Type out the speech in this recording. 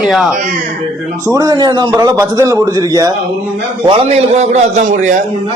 சுடு தண்ணியா இருந்தாலும் பரவாயில்ல, பச்சை தண்ணியில போட்டு வச்சிருக்கிய. குழந்தைகளுக்கு கூட அதுதான் போடுறிய.